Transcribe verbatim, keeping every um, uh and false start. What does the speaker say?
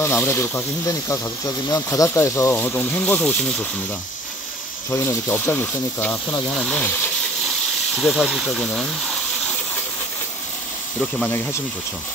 아무래도 이렇게 하기 힘드니까 가급적이면 바닷가에서 어느 정도 헹궈서 오시면 좋습니다. 저희는 이렇게 업장이 있으니까 편하게 하는데 집에서 하실 적에는 이렇게 만약에 하시면 좋죠.